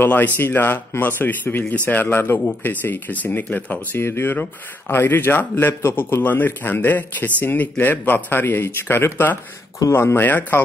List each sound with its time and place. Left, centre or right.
0.0 s speech: left
4.0 s speech: left